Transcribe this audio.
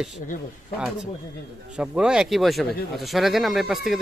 একই বয়স, সবগুলো একই বয়স হবে। আচ্ছা, সরে দেন, আমরা এই পাশ থেকে।